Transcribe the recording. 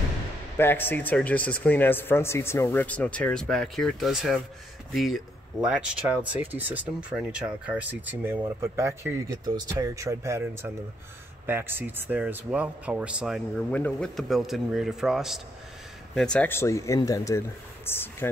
Back seats are just as clean as the front seats, no rips, no tears back here. It does have the latch child safety system for any child car seats you may want to put back here. You get those tire tread patterns on the back seats there as well. Power slide rear window with the built-in rear defrost. And it's actually indented. It's kind